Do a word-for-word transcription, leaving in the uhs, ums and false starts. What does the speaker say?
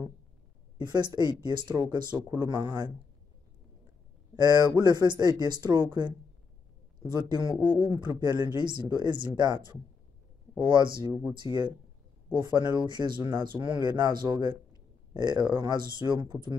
I-first aid ye-stroke esizokhuluma ngayo. Eh kule first aid ye-stroke uzodinga ungiprepare nje izinto ezintathu owaziyo ukuthi-ke kofanele uhlezi unazo. Uma ungenazo-ke, angazi usuyomphuthumisa.